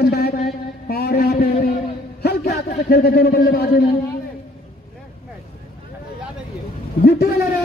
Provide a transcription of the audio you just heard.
और यहाँ पे हल्के हाथों से खेलकर दोनों बल्लेबाजों ने गुड्डू।